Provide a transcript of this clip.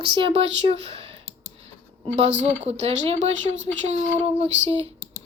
Я бачив. Базуку теж я бачив, звичайно, у Роблоксі.